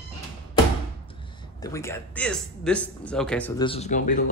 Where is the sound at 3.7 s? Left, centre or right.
Left.